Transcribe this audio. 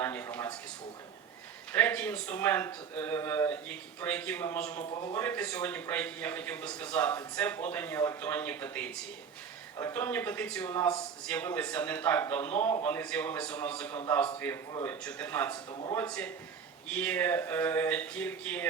Дані громадські слухання. Третій інструмент, про який ми можемо поговорити сьогодні, про який я хотів би сказати, це подані електронні петиції. Електронні петиції у нас з'явилися не так давно, вони з'явилися у нас в законодавстві в 2014 році, і тільки